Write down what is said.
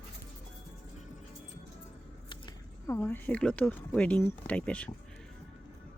এগুলো তো ওয়েডিং টাইপের।